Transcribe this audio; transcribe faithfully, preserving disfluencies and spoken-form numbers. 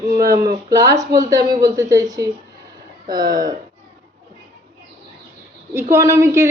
Class বলতে আমি বলতে চাইছি ইকোনমিক্যালি।